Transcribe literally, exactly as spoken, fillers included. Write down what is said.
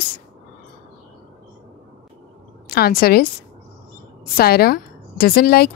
Answer is Saira doesn't like.